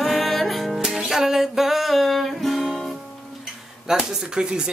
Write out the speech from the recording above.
Gotta let it burn. That's just a quick example.